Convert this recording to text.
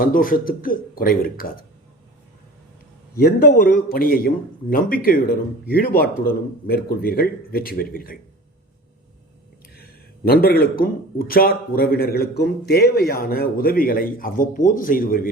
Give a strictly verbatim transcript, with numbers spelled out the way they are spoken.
சந்தோஷத்துக்கு குறைவிருக்காது. எந்த ஒரு பணியையும் நம்பிக்கையுடனும் ஈடுபாட்டுடனும் மேற்கொள்வீர்கள், வெற்றி பெறுவீர்கள். நண்பர்களுக்கும் உற்றார் உறவினர்களுக்கும் தேவையான உதவிகளை அவ்வப்போது செய்து வருவீர்கள்.